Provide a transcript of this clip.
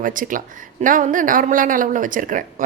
வச்சுக்கலாம். நான் வந்து நார்மலான அளவில் வச்சுருக்கிறேன்.